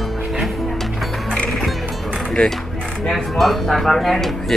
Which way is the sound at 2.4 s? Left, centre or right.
Left.